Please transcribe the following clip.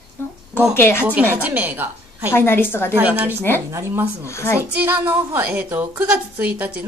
合計8名が、 8名が、はい、ファイナリストが出るわけですね。ファイナリストになりますので、そちらの方、9月1日。